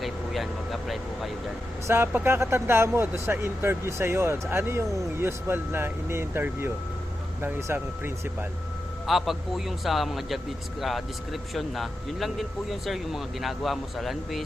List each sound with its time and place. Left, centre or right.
0.0 s vehicle: centre
1.9 s speech: right
9.0 s a man's voice: centre